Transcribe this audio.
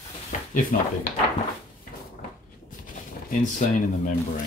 If not bigger. Insane in the membrane.